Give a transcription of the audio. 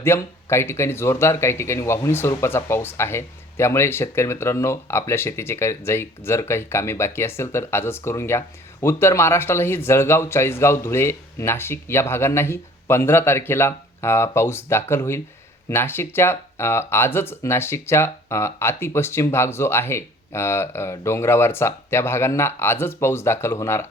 मध्यम, काही ठिकाणी जोरदार, काही ठिकाणी वाहुनी स्वरूपाचा पाऊस आहे. त्यामुळे शेतकरी मित्रांनो, आपल्या शेतीचे काही जर काही कामे बाकी असेल तर आजच करून घ्या. उत्तर महाराष्ट्रालाही जळगाव, चाळीसगाव, धुळे, नाशिक या भागांनाही 15 तारखेला पाऊस दाखल होईल. आजच नाशिकच्या अतिपश्चिम भाग जो आहे डोंगरावरचा, त्या भागांना आजच पाऊस दाखल होणार.